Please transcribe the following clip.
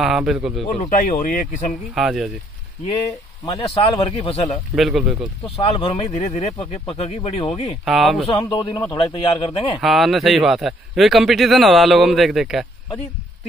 हाँ बिल्कुल बिल्कुल, वो लुटाई हो रही है एक किस्म की। हाँ जी हाँ जी। ये मान लिया साल भर की फसल है। बिल्कुल बिल्कुल। तो साल भर में ही धीरे धीरे पकेगी, बड़ी होगी। हाँ, उसे हम 2 दिन में थोड़ा ही तैयार कर देंगे। हाँ ना, सही बात है। ये कंपटीशन हो रहा है लोगों में देख देख के। अजी।